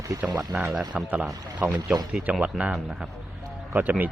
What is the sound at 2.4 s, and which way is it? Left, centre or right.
Speech, centre.